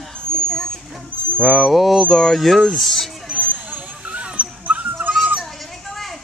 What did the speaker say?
How old are yous?